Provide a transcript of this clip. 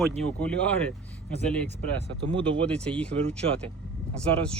Модні окуляри з Аліекспреса, тому доводиться їх виручати. Зараз.